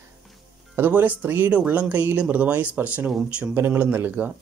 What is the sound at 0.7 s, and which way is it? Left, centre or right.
Speech, right.